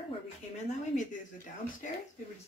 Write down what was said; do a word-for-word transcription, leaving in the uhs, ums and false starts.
Where we came in that way. Maybe there's a downstairs. Maybe we're just